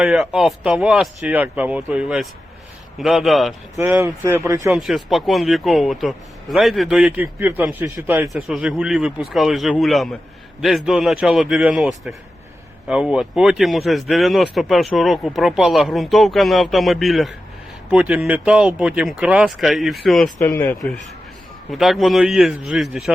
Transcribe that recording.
АвтоВАЗ чи як там отой весь. Да-да, це причому ще спокон віков. Ото, знаєте, до яких пір там ще вважається, що Жигулі випускали Жигулями? Десь до начала 90-х. А от потім уже з 91-го року пропала ґрунтовка на автомобілях, потім метал, потім краска і все остальне. То есть, так воно і є в житті.